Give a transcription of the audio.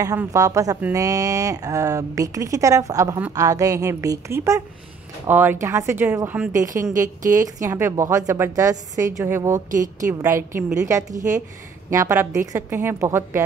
हम वापस अपने बेकरी की तरफ। अब हम आ गए हैं बेकरी पर और यहाँ से जो है वो हम देखेंगे केक्स। यहाँ पे बहुत ज़बरदस्त से जो है वो केक की वैरायटी मिल जाती है। यहाँ पर आप देख सकते हैं बहुत प्यारा।